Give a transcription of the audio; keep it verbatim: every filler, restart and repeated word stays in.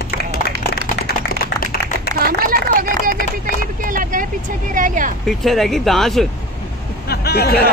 हम अलग हो गए जेजेपी तो ईब के लग गए, पीछे की रह गया? पीछे रह गई दांस, पीछे।